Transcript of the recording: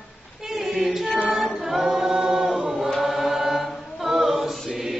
Ichakowa.